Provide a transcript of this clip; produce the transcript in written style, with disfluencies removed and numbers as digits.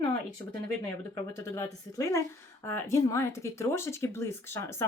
Якщо буде не видно, я буду пробувати додавати світлини. Він має такий трошечки блиск. Сам.